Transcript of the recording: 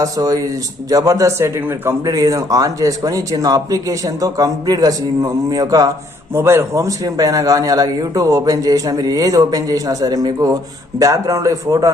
So ఈ Jabardasth setting మీరు కంప్లీట్గా ఈ విధంగా ఆన్ చేసుకొని చిన్న అప్లికేషన్తో కంప్లీట్గా మీ యొక్క mobile home screen పైన కానీ అలాగే యూట్యూబ్ ఓపెన్ చేసినా మీరు ఏది ఓపెన్ చేసినా సరే మీకు బ్యాక్గ్రౌండ్లో ఈ ఫోటో.